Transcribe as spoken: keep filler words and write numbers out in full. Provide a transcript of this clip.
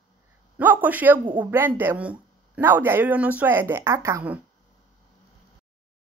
Na wakɔhwie agu wo blender mu na wode ayoyo no nso ayɛ dɛn aka ho.